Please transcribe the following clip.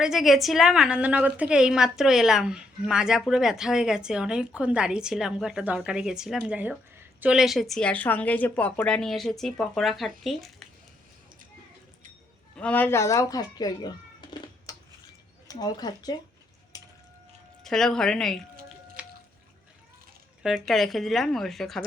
যে গেছিলাম আনন্দনগর থেকে এইমাত্র এলাম, মাজা পুরো ব্যথা হয়ে গেছে, অনেকক্ষণ দাঁড়িয়েছিলাম গো, একটা দরকারে গেছিলাম, যাই হোক চলে এসেছি। আর সঙ্গে যে পকোড়া নিয়ে এসেছি, পকোড়া খাচ্ছি, আমার দাদাও খাচ্ছে, ওই যে ও খাচ্ছে, ছেলে ঘরে নেই, ছেলেটা রেখে দিলাম, ও এসে খাবে।